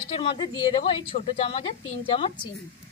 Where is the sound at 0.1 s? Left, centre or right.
Centre.